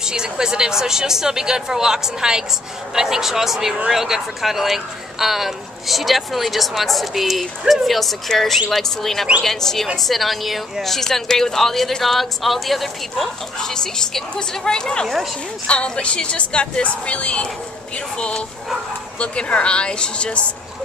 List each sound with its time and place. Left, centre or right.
0.0 s a woman's voice: centre; by 20.4 s left